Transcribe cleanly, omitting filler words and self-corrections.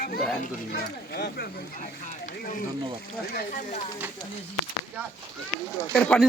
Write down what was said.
আলহামদুলিল্লাহ, ধন্যবাদ। এর পানি।